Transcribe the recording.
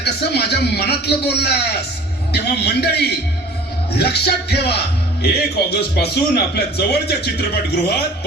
कसं माझ्या मनातलं बोललास. तेव्हा मंडळी, लक्षात ठेवा. 1 ऑगस्ट पासून आपल्या जवळच्या चित्रपटगृहात.